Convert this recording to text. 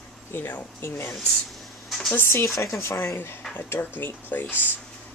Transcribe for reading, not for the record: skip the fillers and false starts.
You know, immense. Let's see if I can find a dark meat place.